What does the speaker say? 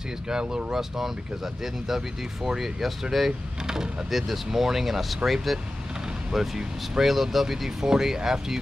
See, it's got a little rust on because I didn't WD-40 it yesterday. I did this morning and I scraped it. But if you spray a little WD-40 after you